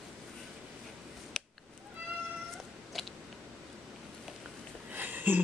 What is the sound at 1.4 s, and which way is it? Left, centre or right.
Chop, centre.